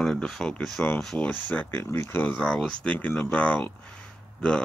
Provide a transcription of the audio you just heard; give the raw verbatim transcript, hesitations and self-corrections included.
Wanted to focus on for a second because I was thinking about the